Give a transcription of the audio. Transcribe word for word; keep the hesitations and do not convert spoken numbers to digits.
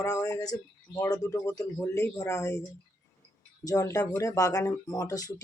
ভরা হয়ে গেছে, বড় দুটো বোতল ভরলেই ভরা হয়ে যায়। জলটা ভরে বাগানে মটরশুঁটি।